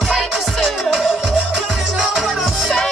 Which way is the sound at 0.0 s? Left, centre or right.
Centre.